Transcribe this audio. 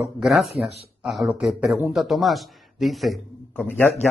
Gracias a lo que pregunta Tomás, dice, como ya.